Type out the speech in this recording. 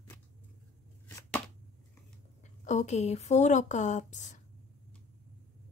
Okay, Four of Cups.